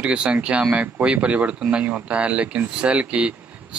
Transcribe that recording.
की संख्या में कोई परिवर्तन नहीं होता है, लेकिन सेल की।